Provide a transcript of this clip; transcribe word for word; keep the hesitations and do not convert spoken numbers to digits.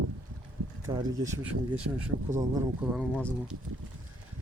Tarihi geçmiş mi geçmemiş mi, kullanılır mı kullanılmaz mı?